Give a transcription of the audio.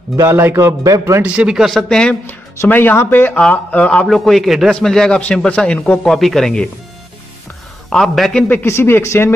Like BEP20 से भी कर सकते हैं। सो मैं यहाँ पे आप लोग को एक एड्रेस मिल जाएगा, आप सिंपल सा इनको कॉपी करेंगे। आप बैकएंड पे किसी भी एक्सचेंज में।